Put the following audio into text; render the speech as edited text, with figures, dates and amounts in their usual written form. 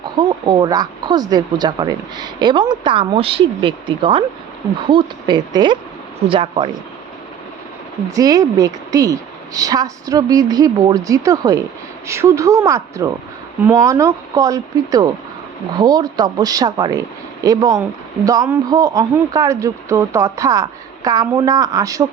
ও রাক্ষসদের পূজা করেন এবং তামসিক ব্যক্তিগণ ভূত প্রেতের পূজা করে। যে ব্যক্তি শাস্ত্রবিধি বর্জিত হয়ে শুধুমাত্র মনঃকল্পিত ঘোর তপস্যা করে এবং দম্ভ অহংকারযুক্ত তথা কামনা আসক্ত।